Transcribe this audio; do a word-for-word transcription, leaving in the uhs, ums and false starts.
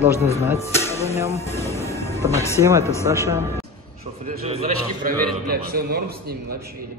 Должны знать обо нем. Это Максим, это Саша. Шо, решил зрачки проверить, бля, все норм с ним вообще или